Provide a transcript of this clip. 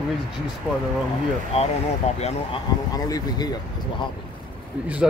Is G spot around here? I don't know, Papi. I don't live in here. That's what happened. Is that